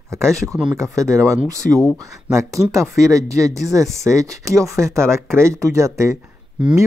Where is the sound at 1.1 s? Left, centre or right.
Right.